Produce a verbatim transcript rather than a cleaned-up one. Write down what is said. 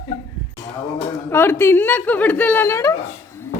ಅವ್ರು ತಿನ್ನಕ್ಕೂ ಬಿಡ್ತಿಲ್ಲ ನೋಡು.